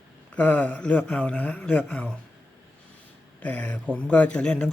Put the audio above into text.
ก็เลือกเอานะฮะเลือกเอา แต่ผมก็จะเล่นทั้ง